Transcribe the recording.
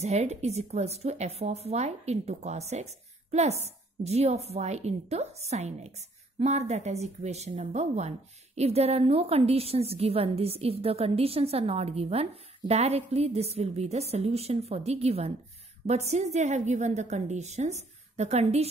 Z is equals to f of y into cos x plus g of y into sin x. Mark that as equation number 1. If there are no conditions given, if the conditions are not given, directly this will be the solution for the given. But since they have given the conditions, the condition